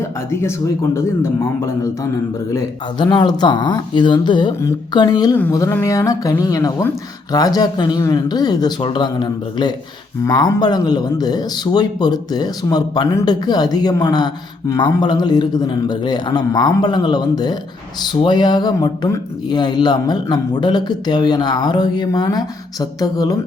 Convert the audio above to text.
அதிக சுவை கொண்டது இந்த மாம்பழங்கள் தான் நண்பர்களே. அதனால தான் இது வந்து முக்கனியில் முதன்மையான கனி எனவும் ராஜா கனி என்று இதை சொல்கிறாங்க நண்பர்களே. மாம்பழங்களில் வந்து சுவை பொறுத்து சுமார் 12க்கு அதிகமான மாம்பழங்கள் இருக்குது நண்பர்களே. ஆனால் மாம்பழங்களை வந்து சுவையாக மட்டும் இல்லாமல் நம் உடலுக்கு தேவையான ஆரோக்கியமான சத்துக்களும்.